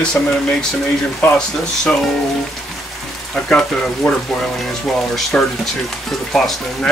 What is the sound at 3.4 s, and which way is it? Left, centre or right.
Speech, centre.